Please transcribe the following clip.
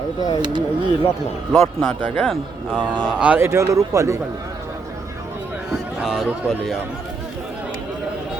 এটা লটনা। লটনাটা কেন? আর এটা হলো রূপালি। রূপালি আম।